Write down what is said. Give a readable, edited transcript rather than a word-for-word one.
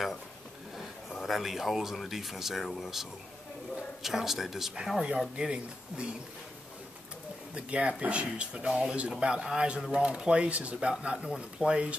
That leave holes in the defense everywhere, so try to stay disciplined. How are y'all getting the gap issues, Fadol? Is it about eyes in the wrong place? Is it about not knowing the plays?